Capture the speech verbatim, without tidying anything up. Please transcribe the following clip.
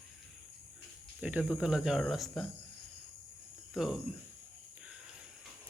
তো এটা দোতলা যাওয়ার রাস্তা। তো।